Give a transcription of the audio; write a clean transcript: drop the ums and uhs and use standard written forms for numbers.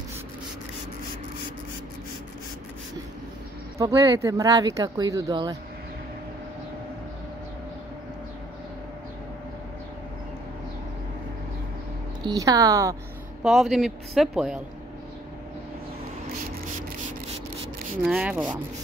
Pogledajte mravi kako idu dole. Ja, pa ovdje mi sve pojelo. Evo vam.